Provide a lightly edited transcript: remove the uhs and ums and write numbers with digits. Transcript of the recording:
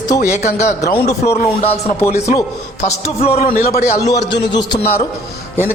ఏకంగా గ్రౌండ్ ఫ్లోర్లో ఉండాల్సిన పోలీసులు ఫస్ట్ ఫ్లోర్లో నిలబడి అల్లు అర్జున్ చూస్తున్నారు.